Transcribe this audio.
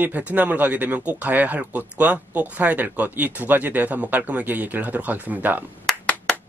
베트남을 가게 되면 꼭 가야 할 곳과 꼭 사야 될 것, 이 두 가지에 대해서 한번 깔끔하게 얘기를 하도록 하겠습니다.